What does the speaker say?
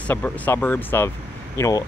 suburbs of, you know,